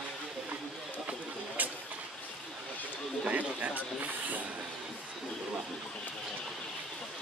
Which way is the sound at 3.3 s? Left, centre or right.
Right.